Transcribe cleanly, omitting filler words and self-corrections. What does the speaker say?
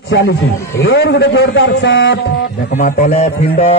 ଚାଲିଛି। ଫେର୍ ଗୁଟେ ଜୋରଦାର ସଟ୍। ଦେଖମା ତଲେ ଫିଲ୍ଡର।